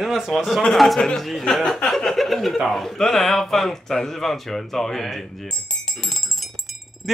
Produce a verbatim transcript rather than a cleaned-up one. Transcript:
那个什么双打成绩，你那误导。当然要放展示放球员照片简介。